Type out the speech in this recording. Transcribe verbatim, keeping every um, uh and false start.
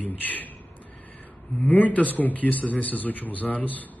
Vinte. Muitas conquistas nesses últimos anos.